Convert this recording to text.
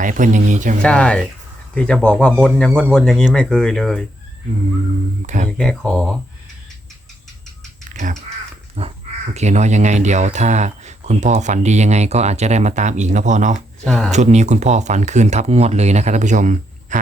เพื่อนอย่างนี้ใช่ไหม ใช่ ที่จะบอกว่าบนอย่างง้นบนอย่างนี้ไม่เคยเลย อืมครับ มีแค่ขอ ครับเนาะโอเคเนาะยังไงเดี๋ยวถ้าคุณพ่อฝันดียังไงก็อาจจะได้มาตามอีกนะพ่อเนาะ ใช่ ชุดนี้คุณพ่อฝันคืนทับงวดเลยนะครับท่านผู้ชม